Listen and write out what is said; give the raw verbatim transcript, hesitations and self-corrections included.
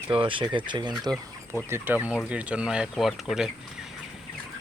তো সেক্ষেত্রে কিন্তু প্রতিটা মুরগির জন্য এক ওয়াট করে।